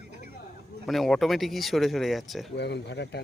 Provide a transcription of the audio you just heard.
মানে অটোমেটিকই সরে সরে যাচ্ছে। ও এখন ভাটাটা।